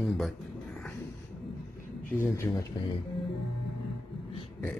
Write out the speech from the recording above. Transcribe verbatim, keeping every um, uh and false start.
But she's in too much pain.